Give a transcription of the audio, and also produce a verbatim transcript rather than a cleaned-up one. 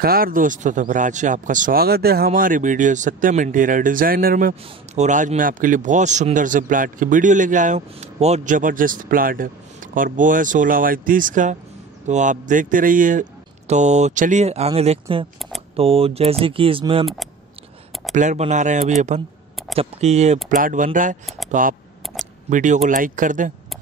नमस्कार दोस्तों, तो फिर आज आपका स्वागत है हमारे वीडियो सत्यम इंटीरियर डिज़ाइनर में। और आज मैं आपके लिए बहुत सुंदर से प्लाट की वीडियो लेके आया हूँ। बहुत ज़बरदस्त प्लाट है और वो है सोलह बाई तीस का। तो आप देखते रहिए। तो चलिए आगे देखते हैं। तो जैसे कि इसमें पिलर बना रहे हैं अभी अपन, जबकि ये प्लाट बन रहा है। तो आप वीडियो को लाइक कर दें।